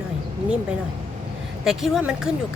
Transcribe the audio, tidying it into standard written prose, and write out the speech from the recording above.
น่อย นิ่มไปหน่อย แต่คิดว่ามันขึ้นอยู่